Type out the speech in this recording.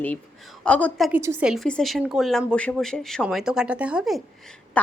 অগত্যা কিছু selfie session করলাম বসে বসে, সময় তো কাটাতে হবে।